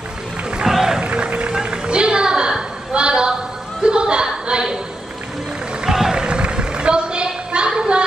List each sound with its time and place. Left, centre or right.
0.7 s music: centre
1.0 s music: right
3.8 s chuckle: right
5.9 s a sound: centre